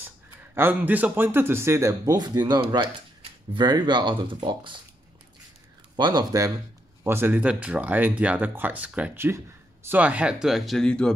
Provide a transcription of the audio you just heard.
I'm disappointed to say that both did not write very well out of the box. One of them was a little dry and the other quite scratchy, so I had to actually do a